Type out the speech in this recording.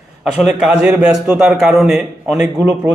আসলে কাজের ব্যস্ততার কারণে অনেকগুলো।